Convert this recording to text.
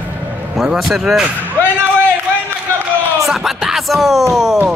Muévase, ref. ¡Buena, güey! ¡Buena, cabrón! ¡Zapatazo!